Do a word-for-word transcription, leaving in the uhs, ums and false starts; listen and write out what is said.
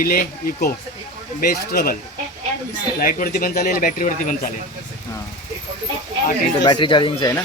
Relay, eco, bass, treble. लाईटवरती पण चालेल, बॅटरीवरती पण चालेल. हां, बॅटरी चार्जिंगचं आहे ना?